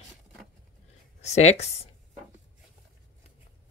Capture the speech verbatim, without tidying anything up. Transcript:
Six.